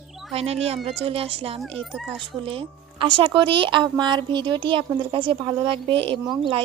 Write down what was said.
Finally আমরা চলে আসলাম এই তো কাশফুলে। আশা করি আমার ভিডিওটি আপনাদের কাছে ভালো লাগবে এবং লাইক।